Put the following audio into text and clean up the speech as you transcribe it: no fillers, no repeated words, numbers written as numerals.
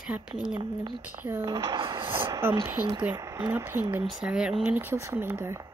Happening. I'm gonna kill penguin, not penguin, sorry. I'm gonna kill flamingo.